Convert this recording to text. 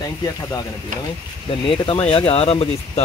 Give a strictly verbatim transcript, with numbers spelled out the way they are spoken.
ටැංකියක් හදාගෙන තියෙනවා මේ. දැන් මේක තමයි එයාගේ ආරම්භක.